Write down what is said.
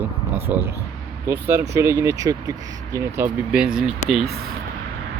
Nasıl olacak? Dostlarım, şöyle yine çöktük. Yine tabii bir benzinlikteyiz.